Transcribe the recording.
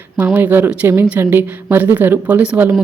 మామయ్య గారు క్షమించండి, మరిది గారు పోలీసు వాళ్ళ.